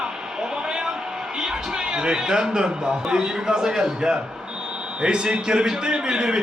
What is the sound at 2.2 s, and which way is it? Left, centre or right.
A man's voice, right.